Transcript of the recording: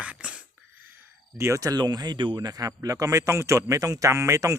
เดี๋ยวจะลงให้ดูนะครับ แล้วก็ไม่ต้องจดไม่ต้องจำไม่ต้อง